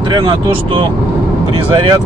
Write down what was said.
Несмотря на то, что при зарядке